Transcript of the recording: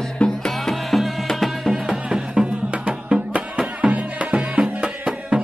(no speech)